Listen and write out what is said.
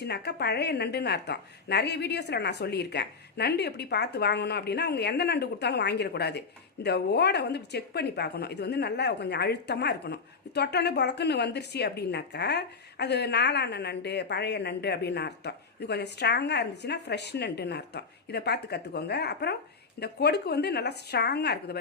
னாக்கா பழைய நண்டுன்னு அர்த்தம். நிறைய வீடியோஸில் நான் சொல்லியிருக்கேன். நண்டு எப்படி பார்த்து வாங்கணும் அப்படின்னா, அவங்க எந்த நண்டு கொடுத்தாலும் வாங்கிடக்கூடாது. இந்த ஓடை வந்து செக் பண்ணி பார்க்கணும். இது வந்து நல்லா கொஞ்சம் அழுத்தமாக இருக்கணும். தொட்டோன்னே பொலக்குன்னு வந்துருச்சு அப்படின்னாக்கா அது நாளான நண்டு, பழைய நண்டு அப்படின்னு அர்த்தம். இது கொஞ்சம் ஸ்ட்ராங்காக இருந்துச்சுன்னா ஃப்ரெஷ் நண்டுன்னு அர்த்தம். இதை பார்த்து கற்றுக்கோங்க. அப்புறம் இந்த கொடுக்கு வந்து நல்லா ஸ்ட்ராங்காக இருக்குது.